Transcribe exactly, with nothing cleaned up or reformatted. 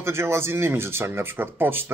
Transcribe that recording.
To działa z innymi rzeczami, na przykład pocztę.